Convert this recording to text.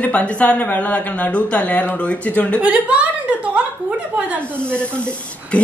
പഞ്ചസാരന്റെ വെള്ളമാക്കാൻ നടുത്ത ലെയറിനോട് ഒഴിച്ചിട്ടുണ്ട്. ഒരുപാടുണ്ട്, തോനെ കൂടി പോയതാണ് തോന്നുന്നു ഇവരെ കൊണ്ട്.